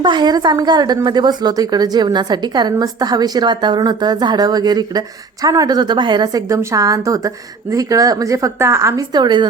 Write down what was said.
बाहेरच आम्ही गार्डनमध्ये बसलो होतो इकडं जेवणासाठी, कारण मस्त हवेशीर वातावरण होतं, झाडं वगैरे इकडं छान वाटत होतं. बाहेर असं एकदम शांत होतं इकडं, म्हणजे फक्त आम्हीच तेवढे जण.